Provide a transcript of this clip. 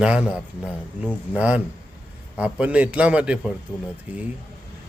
જ્ઞાન આપનારનું જ્ઞાન આપણને એટલા માટે ફળતું નથી.